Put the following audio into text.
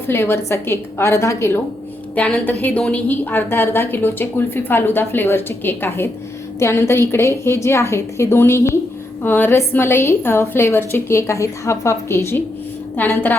फ्लेवरचा cake अर्धा kilo. त्यानंतर हे दोन्हीही अर्धा अर्धा किलोचे कुल्फी फालुदा फ्लेवरचे केक आहेत. त्यानंतर इकडे हे जे आहेत हे दोन्हीही रसमलाई फ्लेवरचे केक आहेत, half half KG. त्यानंतर.